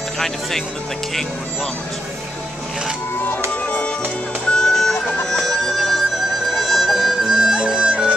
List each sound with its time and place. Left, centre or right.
3.6 s music: left
4.5 s vehicle: centre
5.2 s music: centre